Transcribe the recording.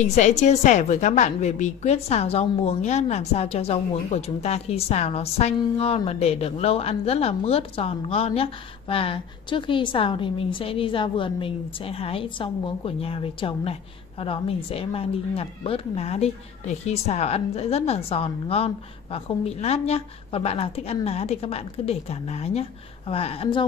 Mình sẽ chia sẻ với các bạn về bí quyết xào rau muống nhé, làm sao cho rau muống của chúng ta khi xào nó xanh ngon mà để được lâu, ăn rất là mướt, giòn ngon nhé. Và trước khi xào thì mình sẽ đi ra vườn, mình sẽ hái ít rau muống của nhà về trồng này. Sau đó mình sẽ mang đi ngặt bớt lá đi để khi xào ăn sẽ rất là giòn ngon và không bị lát nhé. Còn bạn nào thích ăn lá thì các bạn cứ để cả lá nhé. Và ăn rau.